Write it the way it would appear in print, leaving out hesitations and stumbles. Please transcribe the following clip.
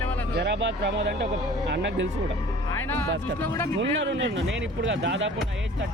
జహీరాబాద్ ప్రమోద్ అంటే ఒక అన్నకు తెలుసు కూడా. ఆయన దృష్టిలో కూడా మీ ఉన్నారు. నేను ఇప్పుడు కాదు, దాదాపు నా ఏజ్.